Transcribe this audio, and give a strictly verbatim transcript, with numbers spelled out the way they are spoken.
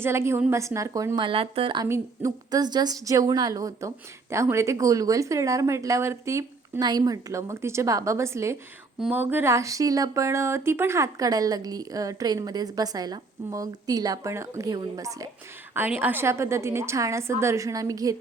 त्याला घेऊन बसणार कोण? मला तर आम्ही नुकतंच जस्ट जेवून आलो होतो, त्यामुळे ते गोल गोल फिरणार म्हटल्यावरती नाही म्हटलं. मग तिचे बाबा बसले. मग राशीला पण ती पण हात काढायला लागली ट्रेनमध्येच बसायला, मग तिला पण घेऊन बसले. आणि अशा पद्धतीने छान असं दर्शन आम्ही घेतलं.